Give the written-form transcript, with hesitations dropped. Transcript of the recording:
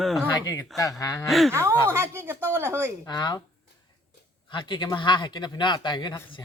หากินกับเจ้าหา เอาหากินกับโตละเฮ้ย เอาหากินกันมาหาให้กินนะพี่น้องแต่เงินหักสิ